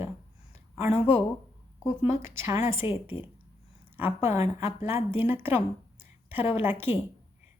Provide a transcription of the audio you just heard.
अनुभव खूप मग छान असे येतील. आपण आपला दिनक्रम ठरवला की.